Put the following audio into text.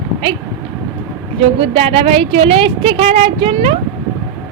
এই জগুর দাদাভাই চলে এসছে খেলার জন্য।